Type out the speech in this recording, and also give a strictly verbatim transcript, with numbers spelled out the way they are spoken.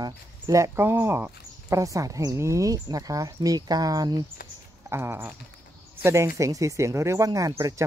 และก็ปราสาทแห่งนี้นะคะมีการ แสดงเสียงสีเสียงเราเรียกว่างานประจ